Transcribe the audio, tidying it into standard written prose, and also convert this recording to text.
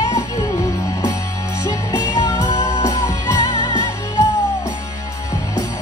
You shook me all night long.